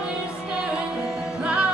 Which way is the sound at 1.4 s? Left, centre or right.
Centre.